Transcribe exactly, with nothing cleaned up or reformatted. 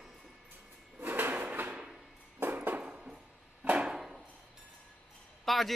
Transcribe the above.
大姐。